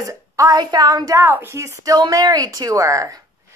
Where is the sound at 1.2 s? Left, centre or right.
Right.